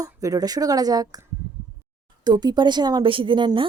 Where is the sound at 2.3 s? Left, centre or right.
Right.